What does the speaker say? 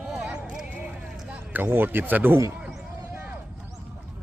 กระโหติดสะดุ้ง